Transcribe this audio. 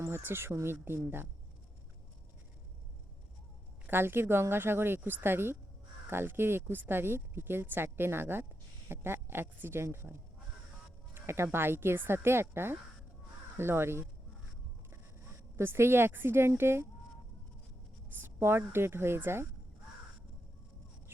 হচ্ছে সমীর দিন্দা। কালকের গঙ্গাসাগর 21 তারিখ, কালকের 21 তারিখ বিকেল 4টে নাগাদ একটা অ্যাক্সিডেন্ট হয়, একটা বাইকের সাথে একটা লরির। তো সেই অ্যাক্সিডেন্টে স্পট ডেড হয়ে যায়।